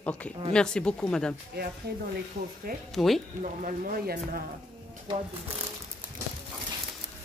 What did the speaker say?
Ok, merci beaucoup, madame. Et après, dans les coffrets, normalement, il y en a trois dedans.